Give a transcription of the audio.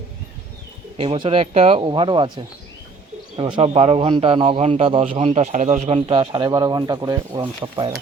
এবছরে একটা ওভারও আছে। দেখো সব 12 ঘন্টা, 9 ঘন্টা, 10 ঘন্টা, 10.5 ঘন্টা, 12.5 ঘন্টা করে উড়ন সব পায়রা।